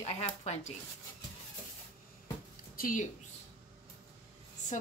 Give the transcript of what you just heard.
I have plenty to use. So